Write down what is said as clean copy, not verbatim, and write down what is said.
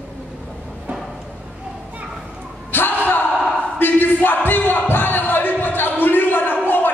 Hasa ikifuatiwa pale walipochaguliwa na kuwa.